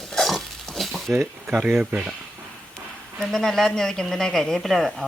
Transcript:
ഇത് കറിവേപ്പില. ഇതെന്തിനാ എല്ലാവരും ചോദിക്കും എന്തിനാ കരിവേപ്പില?